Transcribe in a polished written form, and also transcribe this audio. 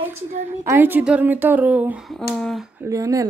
Aici e dormitorul Lionel.